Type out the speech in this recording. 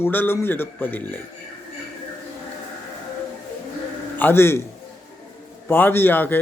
உடலும் எடுப்பதில்லை. அது பாவியாக.